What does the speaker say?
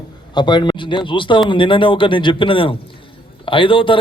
Appointment నేను చూస్తా ఉన్నాను. నిన్ననే ఒక నేను చెప్పిన, నేను 5వ తరగతి.